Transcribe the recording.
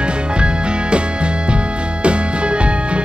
(no speech)